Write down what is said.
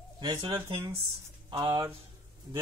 Natural things are.